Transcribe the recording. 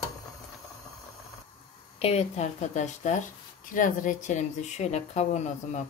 Evet arkadaşlar, kiraz reçelimizi şöyle kavanozuma